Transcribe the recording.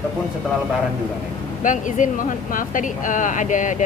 Ataupun setelah Lebaran juga. Bang, izin mohon maaf tadi ada.